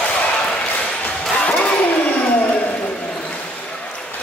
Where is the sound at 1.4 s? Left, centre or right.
Left.